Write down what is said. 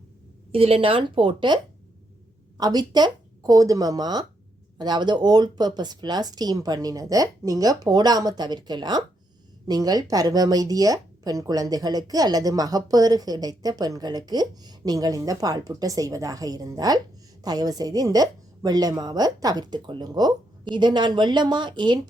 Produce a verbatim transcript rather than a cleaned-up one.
இதில் நான் போட்ட அவித்த கோதுமை மா, அதாவது ஆல் பர்பஸ் ஃப்ளா ஸ்டீம் பண்ணினதை நீங்கள் போடாமல் தவிர்க்கலாம். நீங்கள் பருவமைதிய பெண் குழந்தைகளுக்கு அல்லது மகப்பேறு கிடைத்த பெண்களுக்கு நீங்கள் இந்த பால் புட்டை செய்வதாக இருந்தால் தயவு செய்து இந்த வெள்ளை மாவை தவிர்த்து கொள்ளுங்கோ. இதை நான் வெள்ளமா ஏன்